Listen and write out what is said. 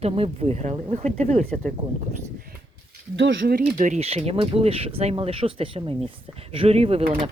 То ми б виграли. Ви хоч дивилися той конкурс? До журі, до рішення ми були, займали шосте-сьоме місце. Журі вивело на